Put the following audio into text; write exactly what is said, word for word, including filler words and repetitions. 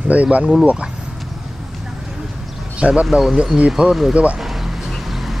Đây bán ngô luộc à? Đây, bắt đầu nhộn nhịp hơn rồi các bạn.